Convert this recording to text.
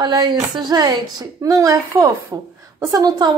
Olha isso, gente. Não é fofo? Você não toma